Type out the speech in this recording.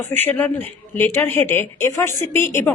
professional letter হেডে FRCP এবং